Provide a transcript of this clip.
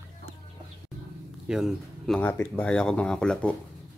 Yun, nangapit bahay ako mga kulapo.